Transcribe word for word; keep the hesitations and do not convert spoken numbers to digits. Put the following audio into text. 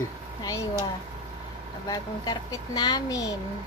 Aywa. Bagong carpet namin.